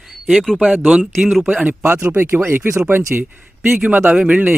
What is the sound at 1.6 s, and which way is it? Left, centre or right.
Speech, right.